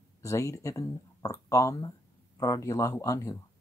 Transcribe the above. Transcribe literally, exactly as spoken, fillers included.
Zayd ibn Arqam radiallahu anhu.